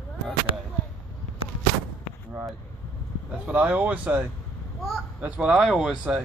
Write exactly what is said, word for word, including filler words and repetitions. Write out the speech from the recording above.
Okay. Right. That's what I always say. What? That's what I always say.